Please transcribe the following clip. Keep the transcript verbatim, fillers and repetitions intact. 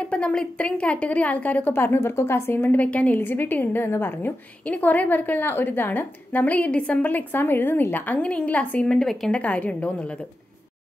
ഇപ്പം നമ്മൾ ഇത്രയും കാറ്റഗറി ആൾക്കാരൊക്കെ പറഞ്ഞു, ഇവർക്കൊക്കെ അസൈൻമെൻറ്റ് വെക്കാൻ എലിജിബിലിറ്റി ഉണ്ട് എന്ന് പറഞ്ഞു. ഇനി കുറേ പേർക്കുള്ള ഒരിതാണ്, നമ്മൾ ഈ ഡിസംബറിൽ എക്സാം എഴുതുന്നില്ല, അങ്ങനെയെങ്കിൽ അസൈൻമെൻറ്റ് വെക്കേണ്ട കാര്യമുണ്ടോ എന്നുള്ളത്.